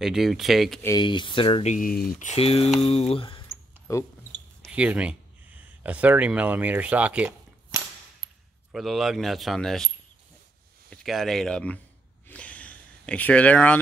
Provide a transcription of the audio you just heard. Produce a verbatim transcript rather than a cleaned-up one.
They do take a thirty-two, oh, excuse me, a thirty millimeter socket for the lug nuts on this. It's got eight of them. Make sure they're on.